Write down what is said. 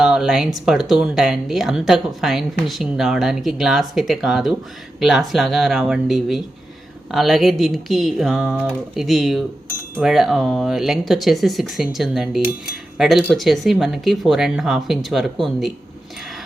Lines పడుతూ ఉంటాయండి. అంత ఫైన్ ఫినిషింగ్ రావడానికి గ్లాస్ అయితే కాదు, గ్లాస్ లాగా రావండి ఇవి. అలాగే దీనికి ఇది లెంగ్త్ వచ్చేసి 6 ఇంచ్ ఉందండి. వెడల్పు వచ్చేసి మనకి 4.5 ఇంచ్ వరకు ఉంది.